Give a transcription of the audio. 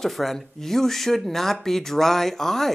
Friend, you should not be dry-eyed.